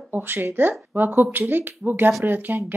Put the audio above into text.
o'xshaydi va ko'pchilik bu gapirayotgan.